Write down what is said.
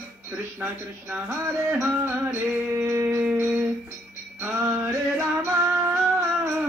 Krishna Krishna, Hare Hare, Hare Rama.